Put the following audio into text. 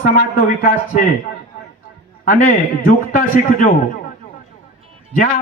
સમાજનો વિકાસ છે અને ઝૂકતા શીખજો. જ્યાં.